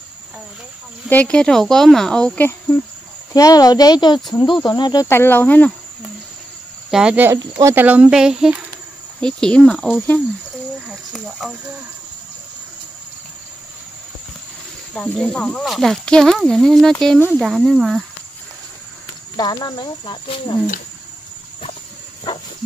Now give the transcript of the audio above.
Đây cái đồ có mà ok. Thế là đây cho程度của nó cho tay lâu hết nè. Chả để ô tay lâu bê hết. Cái chỉ mà ô thế. Đà kia hả, nên nó chơi mất đà nữa mà. Đá nó nữa là tôi.